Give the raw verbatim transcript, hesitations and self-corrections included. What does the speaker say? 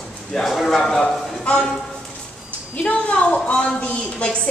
Yeah, we're gonna wrap it up. Um, you know how on the, like,